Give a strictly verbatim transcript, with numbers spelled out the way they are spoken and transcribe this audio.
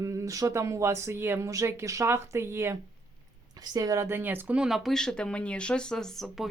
Що там у вас є, може, які шахти є в Сєвєродонецьку. Ну, напишете мені щось.